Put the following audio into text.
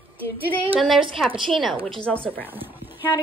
Then there's Cappuccino, which is also brown. How do